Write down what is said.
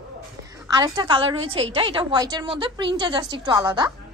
আরেকটা কালার রয়েছে এইটা, এটা হোয়াইটের মধ্যে, প্রিন্টটা জাস্ট একটু আলাদা।